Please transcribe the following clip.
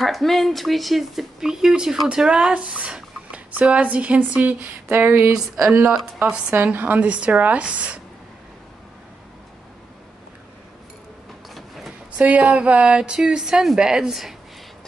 Apartment, which is the beautiful terrace. So as you can see, there is a lot of sun on this terrace. So you have two sunbeds.